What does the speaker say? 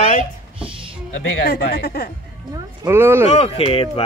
A big ass bite. Look, look, look. Okay,